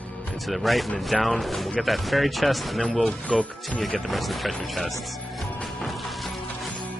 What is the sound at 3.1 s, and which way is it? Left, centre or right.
Speech, left.